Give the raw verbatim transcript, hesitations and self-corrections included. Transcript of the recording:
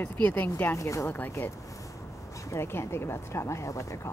There's a few things down here that look like it that I can't think about the top of my head what they're called.